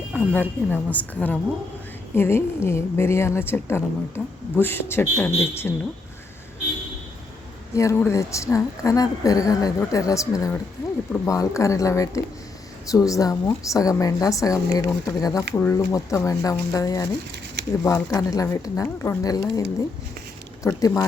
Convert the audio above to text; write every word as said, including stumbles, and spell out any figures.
అందరికీ నమస్కారము. ఇది మిరియాల చెట్టు అనమాట. బుష్ చెట్టు అని తెచ్చిండ్రు. ఇయర్ కూడా తెచ్చిన కానీ అది పెరగలేదు. టెర్రస్ మీద పెడితే ఇప్పుడు బాల్కనీలో పెట్టి చూద్దాము. సగం ఎండ సగం నీడ ఉంటుంది కదా, ఫుల్ మొత్తం ఎండ ఉండదు అని ఇది బాల్కనీలో పెట్టిన రెండు నెలలు అయింది. తొట్టి.